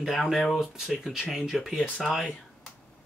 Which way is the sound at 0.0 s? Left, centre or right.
Centre.